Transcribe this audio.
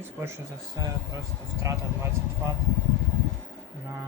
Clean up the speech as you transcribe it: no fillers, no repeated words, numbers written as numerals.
Скоріше за все, просто втрата 20 Вт на.